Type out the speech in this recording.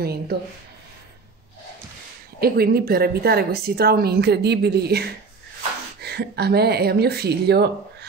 E quindi per evitare questi traumi incredibili a me e a mio figlio,